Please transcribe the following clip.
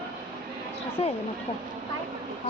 कसं आहे हे मटका?